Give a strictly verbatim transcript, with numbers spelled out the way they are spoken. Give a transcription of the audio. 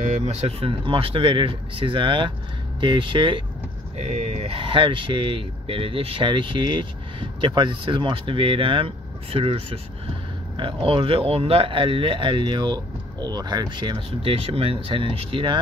Məsəl üçün maşını verir sizə, deyir ki, e, hər şey belə deyək, şərikik, depozitsiz maşını verirəm, sürürsüz. E, orada onda əlli əlli olur hər bir şey. Məsələn, deyir ki, mən səninlə işləyirəm.